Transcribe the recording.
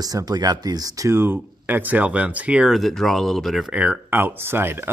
Simply got these two exhale vents here that draw a little bit of air outside.